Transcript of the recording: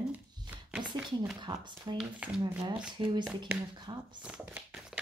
What's the King of Cups, please, in reverse? Who is the King of Cups?